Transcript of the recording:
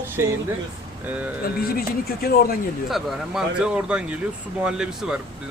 Şeyinde. Yani bici bicinin kökeni oradan geliyor. Tabii hani mantığı oradan geliyor. Su muhallebisi var.